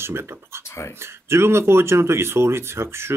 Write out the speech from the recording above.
めたとか。はい。自分が高1の時、創立100周